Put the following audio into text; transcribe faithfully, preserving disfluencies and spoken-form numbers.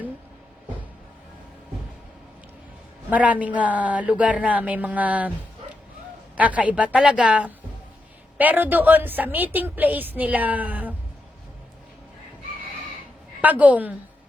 Maraming ah, lugar na may mga kakaiba talaga. Pero doon sa meeting place nila Pagong,